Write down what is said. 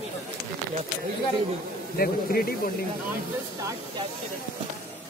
ଦେଖ, 3D bonding. Now it will start capturing.